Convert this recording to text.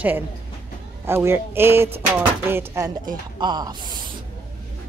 10. I wear 8 or 8.5.